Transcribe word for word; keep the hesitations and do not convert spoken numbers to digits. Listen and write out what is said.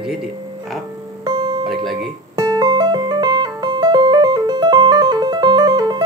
Lagi di up, balik lagi.